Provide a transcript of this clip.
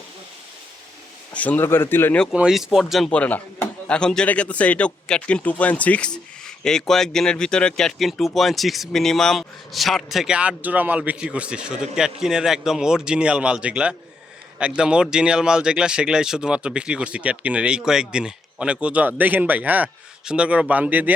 সুন্দর করে তুলে নিও, কোনো স্পট যেন পড়ে না। এখন যেটা কেটেছে এটাও ক্যাটকিন 2.6। এই কয়েকদিনের ভিতরে ক্যাটকিন 2.6 মিনিমাম 7 থেকে 8 জোড়া মাল বিক্রি করছি। শুধু ক্যাটকিনের একদম অরিজিনাল মাল যেগুলা, একদম অরিজিনাল মাল যেগুলা, সেগুলাই শুধুমাত্র বিক্রি করছি ক্যাটকিনের এই কয়েকদিনে। অনেক ওজন দেখেন ভাই, হ্যাঁ, সুন্দর করে বান দিয়ে দিয়ে।